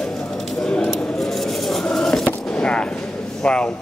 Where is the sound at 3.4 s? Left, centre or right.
Centre.